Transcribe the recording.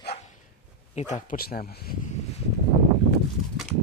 І так, почнемо.